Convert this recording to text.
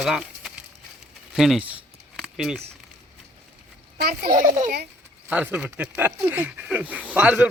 அதான். Finish. Finish. Parcel பண்ணிட்டேன். Parcel பண்ணி, பார்சல்.